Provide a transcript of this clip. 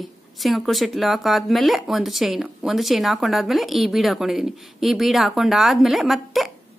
Single crochet lock ಆದ್ಮೇಲೆ ಒಂದು chain ಹಾಕೊಂಡಾದ್ಮೇಲೆ ಈ ಬೀಡ್ ಹಾಕೊಂಡಿದ್ದೀನಿ. ಈ ಬೀಡ್ ಹಾಕೊಂಡಾದ್ಮೇಲೆ ಮತ್ತೆ.